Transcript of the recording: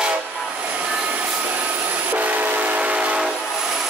(no speech)